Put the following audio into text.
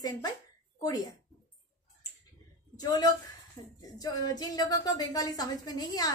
Sent by courier. जिन लोगों को बंगाली समझ में नहीं।